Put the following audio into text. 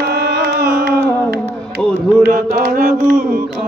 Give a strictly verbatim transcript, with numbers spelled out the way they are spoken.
অধরা তারাগুলো।